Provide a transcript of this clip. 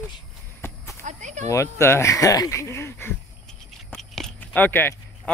What the heck? Okay.